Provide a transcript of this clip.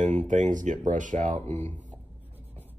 And things get brushed out and